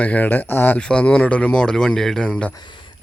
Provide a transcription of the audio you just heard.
യമഹയുടെ alpha എന്ന് പറഞ്ഞിട്ടൊരു model വണ്ടിയായിട്ടാണ്.